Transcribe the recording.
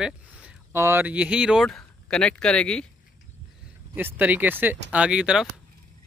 और यही road connect करेगी इस तरीके से आगे की तरफ।